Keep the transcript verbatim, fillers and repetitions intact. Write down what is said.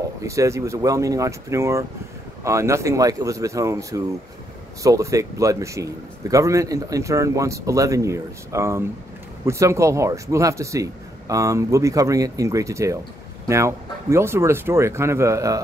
He says he was a well-meaning entrepreneur, uh, nothing like Elizabeth Holmes, who sold a fake blood machine. The government, in, in turn, wants eleven years, um, which some call harsh. We'll have to see. Um, we'll be covering it in great detail. Now, we also wrote a story, a kind of a,